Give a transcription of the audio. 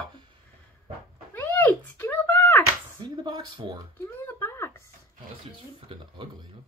Wait! Give me the box! What do you need the box for? Give me the box. Oh, this dude's freaking ugly.